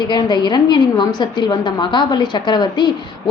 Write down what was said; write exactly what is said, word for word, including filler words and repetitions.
திகழ்ந்த இரண்யனின் வம்சத்தில் வந்த மகாபலி சக்கரவர்த்தி.